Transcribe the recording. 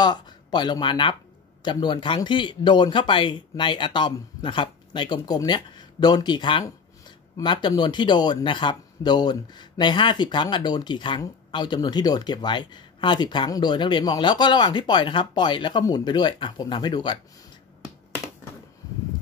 ปล่อยลงมานับจำนวนครั้งที่โดนเข้าไปในอะตอมนะครับ ในกลมๆเนี้ยโดนกี่ครั้ง นับจำนวนที่โดนนะครับ โดนใน 50 ครั้งอะโดนกี่ครั้ง เอาจำนวนที่โดนเก็บไว้ 50 ครั้ง โดยนักเรียนมองแล้วก็ระหว่างที่ปล่อยนะครับ ปล่อยแล้วก็หมุนไปด้วยอ่ะผมทำให้ดูก่อน